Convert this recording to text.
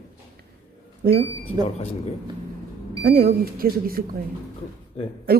왜요? 지금 바로 가시는 거예요? 아니요, 여기 계속 있을 거예요. 네.